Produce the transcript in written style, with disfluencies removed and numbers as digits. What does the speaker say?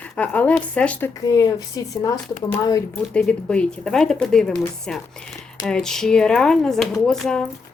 Але все ж таки всі ці наступи мають бути відбиті. Давайте подивимося, чи реальна загроза.